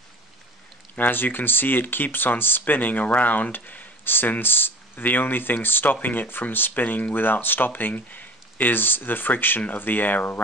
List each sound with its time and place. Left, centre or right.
0.9 s speech: left